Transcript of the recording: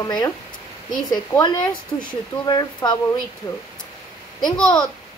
Romero. Dice, ¿cuál es tu youtuber favorito? Tengo.